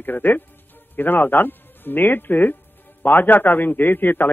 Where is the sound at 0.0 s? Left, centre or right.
Left.